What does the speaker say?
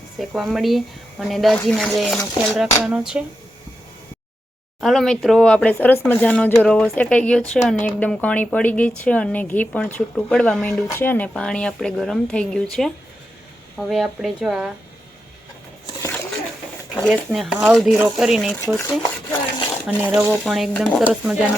શેકવા મળીએ અને દાજી ના જાય એનો ખ્યાલ રાખવાનો છે. હાલો મિત્રો, આપણે સરસ મજાનો જો રવો શેકાઈ ગયો છે અને એકદમ કણી પડી ગઈ છે અને ઘી પણ છૂટું પડવા માંડ્યું છે અને પાણી આપણે ગરમ થઈ ગયું છે. હવે આપણે જો આ ગેસને હાવ ધીરો કરી નાખ્યો છે અને રવો પણ એકદમ સરસ મજાનો.